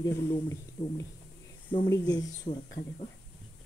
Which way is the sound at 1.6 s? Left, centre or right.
Centre.